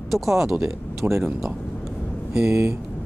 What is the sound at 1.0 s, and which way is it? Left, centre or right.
Speech, centre.